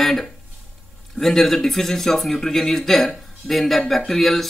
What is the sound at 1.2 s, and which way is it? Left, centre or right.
Speech, centre.